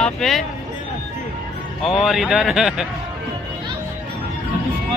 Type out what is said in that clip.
पे और इधर।